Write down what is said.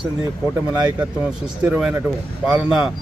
కూటమి నాయకత్వం సుస్థిరమైనటువంటి పాలన.